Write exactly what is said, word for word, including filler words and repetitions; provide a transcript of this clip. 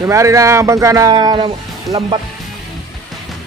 Yung may-ari ng bangka na, na lambat.